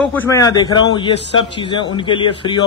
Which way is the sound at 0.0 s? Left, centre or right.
Centre.